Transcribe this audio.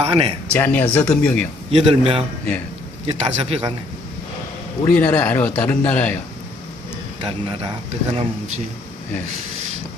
아내. 제 아내 8명이요. 8명. 예. 이게 다 잡혀가네. 우리나라 아니고 다른 나라요. 다른 나라, 베트남 음식. 예.